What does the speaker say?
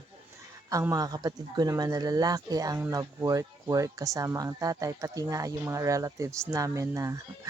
Ang mga kapatid ko naman na lalaki ang nag-work-work kasama ang tatay, pati nga yung mga relatives namin na.